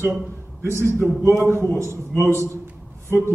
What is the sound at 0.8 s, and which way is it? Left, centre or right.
Speech, left.